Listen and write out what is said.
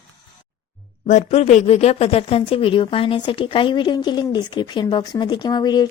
भरपूर वेगवेगळ्या पदार्थांचे व्हिडिओ पाहण्यासाठी काही व्हिडिओंची लिंक डिस्क्रिप्शन बॉक्समध्ये किंवा व्हिडिओ.